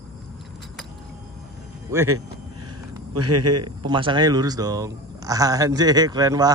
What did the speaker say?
Weh, weh, pemasangannya lurus dong. Anjir, keren banget.